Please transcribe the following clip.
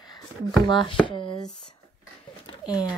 blushes, and